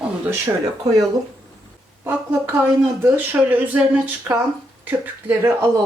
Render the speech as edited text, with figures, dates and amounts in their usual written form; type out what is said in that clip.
Onu da şöyle koyalım. Bakla kaynadı. Şöyle üzerine çıkan köpükleri alalım.